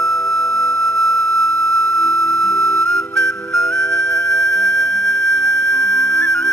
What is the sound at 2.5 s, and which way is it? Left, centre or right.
Music, centre.